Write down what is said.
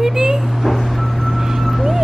Pretty.